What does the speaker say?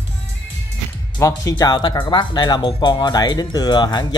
Vâng, xin chào tất cả các bác. Đây là một con đẩy đến từ hãng.